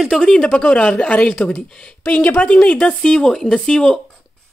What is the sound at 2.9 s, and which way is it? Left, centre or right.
Speech, centre.